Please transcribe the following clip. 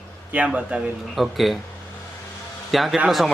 ત્યાં બતાવેલું. ઓકે, ત્યાં કેટલો સમય?